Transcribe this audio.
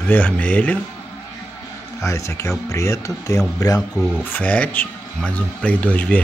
Vermelho. Ah, esse aqui é o preto. Tem o branco Fat, mais um Play 2 vermelho.